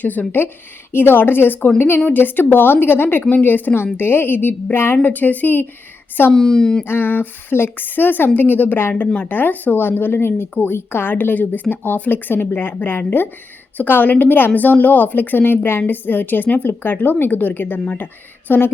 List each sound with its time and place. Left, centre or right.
0.0 s a woman's voice: left
5.0 s a woman's voice: left
6.3 s a woman's voice: centre
6.8 s a woman's voice: left